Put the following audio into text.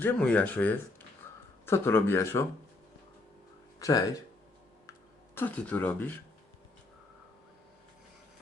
Gdzie mój Jasio jest? Co tu robi Jasio? Cześć. Co ty tu robisz?